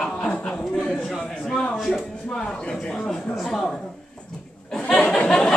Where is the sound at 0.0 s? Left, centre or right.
Centre.